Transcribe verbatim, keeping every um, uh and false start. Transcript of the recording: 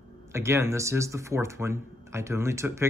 Again, this is the fourth one. I only took pictures.